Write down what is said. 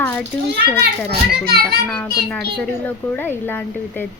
Cartoons చేస్తారు అనుకుంటా. నాకు నర్సరీలో కూడా ఇలాంటివి.